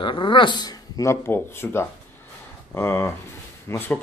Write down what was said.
Раз, на пол сюда. Насколько